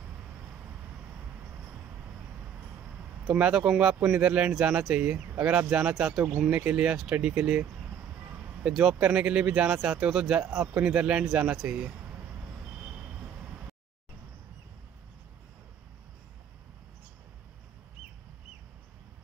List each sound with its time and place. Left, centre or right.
3.3 s speech: centre
9.0 s speech: centre